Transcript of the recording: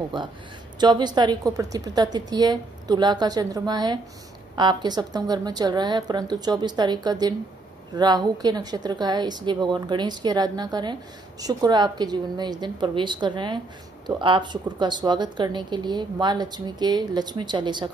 होगा। 24 तारीख को प्रतिपदा तिथि है, तुला का चंद्रमा है, आपके सप्तम घर में चल रहा है, परंतु 24 तारीख का दिन राहु के नक्षत्र का है, इसलिए भगवान गणेश की आराधना करें। शुक्र आपके जीवन में इस दिन प्रवेश कर रहे हैं, तो आप शुक्र का स्वागत करने के लिए माँ लक्ष्मी के लक्ष्मी चालीसा।